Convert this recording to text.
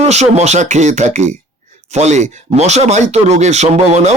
মশা খেয়ে থাকে, ফলে মশাবাহিত রোগের সম্ভাবনাও।